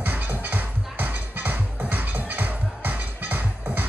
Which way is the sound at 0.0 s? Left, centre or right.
Right.